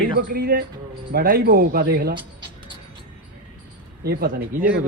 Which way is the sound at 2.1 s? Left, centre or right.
Centre.